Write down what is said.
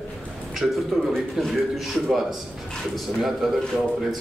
4. lipnja 2020. Kada sam ja tada kao predsjednik